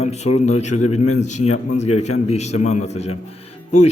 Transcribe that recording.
Sorunları çözebilmeniz için yapmanız gereken bir işlemi anlatacağım. Bu